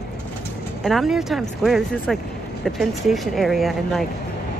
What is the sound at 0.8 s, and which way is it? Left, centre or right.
Speech, centre.